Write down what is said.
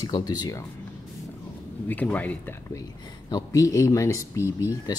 Equal to 0. We can write it that way. Now PA minus PB, that's